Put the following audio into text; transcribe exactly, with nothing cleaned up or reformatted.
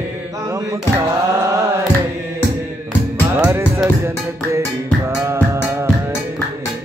गम खाए, वारे सजन तेरी वारी।